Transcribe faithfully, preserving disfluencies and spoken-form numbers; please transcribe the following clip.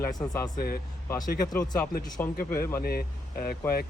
Licence আছে, বা সেক্ষেত্রে হচ্ছে আপনি একটু সংক্ষেপে মানে আহ, কয়েক।